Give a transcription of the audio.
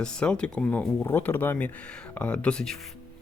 З Селтіком у Роттердамі. Досить.